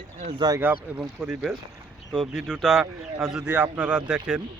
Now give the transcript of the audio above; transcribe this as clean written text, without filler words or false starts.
জায়গা এবং পরিবেশ। তো ভিডিওটা যদি আপনারা দেখেন।